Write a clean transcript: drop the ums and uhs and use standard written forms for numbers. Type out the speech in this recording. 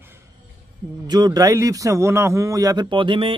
जो dry leaves हैं वो ना हो, या फिर पौधे में